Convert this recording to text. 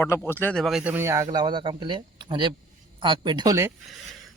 स्पॉटला पोहोचले. ते बघा, इथे मी आग लावायचं काम केले, म्हणजे आग पेटवले.